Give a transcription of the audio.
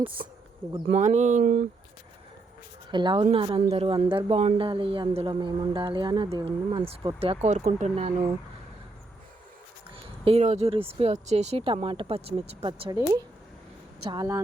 Good morning. ఎలా ఉన్నారు అందరూ? అందరు బాగుండాలి, అందులో మేము ఉండాలి అని దేవుణ్ణి మనస్ఫూర్తిగా కోరుకుంటున్నాను. ఈరోజు రెసిపీ వచ్చేసి టమాటా పచ్చిమిర్చి పచ్చడి. చాలా.